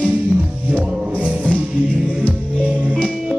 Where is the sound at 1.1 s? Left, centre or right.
Right.